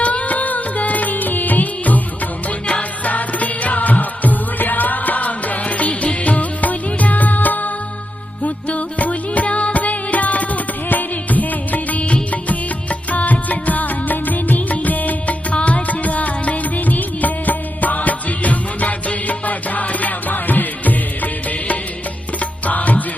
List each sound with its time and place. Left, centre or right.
0.0 s music: left
2.5 s music: left
22.4 s music: left